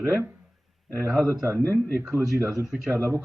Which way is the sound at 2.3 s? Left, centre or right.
Centre.